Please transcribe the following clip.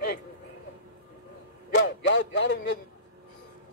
Hey, y'all didn't.